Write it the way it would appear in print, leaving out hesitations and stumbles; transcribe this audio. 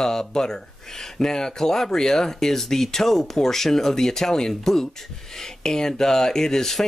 butter. Now, Calabria is the toe portion of the Italian boot, and it is famous.